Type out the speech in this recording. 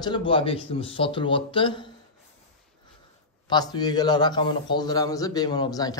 Bu obyektimiz sotilyapti. Pastda uy egalari raqamini qoldiramiz, bemalol bizning.